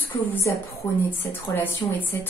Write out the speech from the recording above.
Ce que vous apprenez de cette relation et de cette